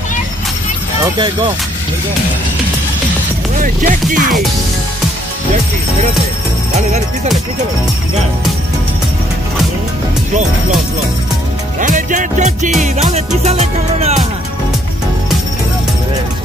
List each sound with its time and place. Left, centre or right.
1.0 s speech: centre
3.6 s music: right
11.8 s music: right